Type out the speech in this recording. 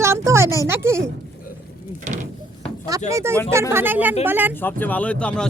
ক্লান্ত হয় নাই নাকি? আপনি তো ইফতার বানাইলেন, বলেন। সবচেয়ে ভালোই তো আমরা।